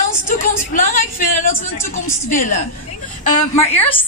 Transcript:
Onze toekomst belangrijk vinden en dat we een toekomst willen. Maar eerst.